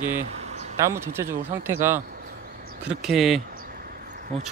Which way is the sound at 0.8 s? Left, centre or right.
Centre.